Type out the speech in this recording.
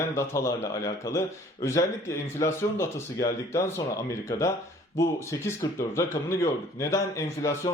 Datalarla alakalı. Özellikle enflasyon datası geldikten sonra Amerika'da bu 8.44 rakamını gördük. Neden enflasyon